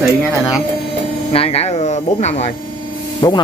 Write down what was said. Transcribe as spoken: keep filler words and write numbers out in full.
Thì ngay này nè anh, ngay cả bốn năm rồi. Bốn năm.